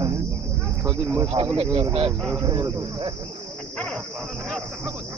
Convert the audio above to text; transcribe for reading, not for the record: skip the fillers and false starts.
صديق ما يشتغل.